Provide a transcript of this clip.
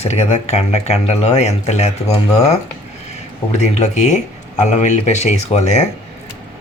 సరే కదా, కండలో ఎంత లేతగా ఉందో. ఇప్పుడు దీంట్లోకి అల్లం వెల్లుల్లి పేస్ట్ వేసుకోవాలి.